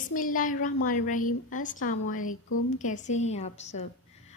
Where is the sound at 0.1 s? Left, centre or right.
Left.